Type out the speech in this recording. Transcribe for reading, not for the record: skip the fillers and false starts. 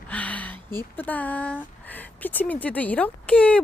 아, 이쁘다. 피치민트도 이렇게.